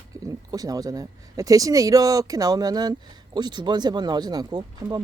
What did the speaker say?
꽃이 나오잖아요. 대신에 이렇게 나오면은 꽃이 두 번, 세 번 나오진 않고 한 번.